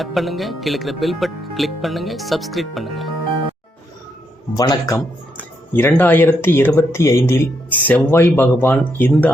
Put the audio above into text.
பண்ணுங்க, கீழே இருக்கிற bell button click பண்ணுங்க, சப்ஸ்கிரைப் பண்ணுங்க. வணக்கம். 2025இல் செவ்வாய் பகவான் இந்த